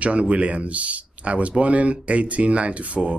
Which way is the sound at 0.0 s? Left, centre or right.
Right.